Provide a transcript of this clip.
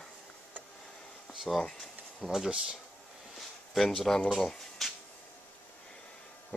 So I just bends it on a little.